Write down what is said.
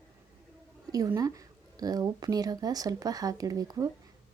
ಇವನ್ನ ಉಪ್ಪು ನೀರಾಗ ಸ್ವಲ್ಪ ಹಾಕಿಡಬೇಕು.